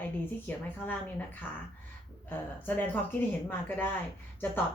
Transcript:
ID ที่เขียนไว้ข้างล่างนี้นะคะ แสดงความคิดเห็นมาก็ได้ จะตอบ